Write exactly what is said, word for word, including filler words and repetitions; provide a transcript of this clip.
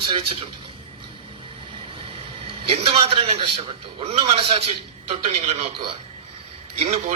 ശ്രമിച്ചിട്ടുണ്ട്. എന്തുമാത്രം ഞാൻ കഷ്ടപ്പെട്ടു. ഒന്ന് മനസാക്ഷി തൊട്ട് നിങ്ങൾ നോക്കുക. ഇന്ന്.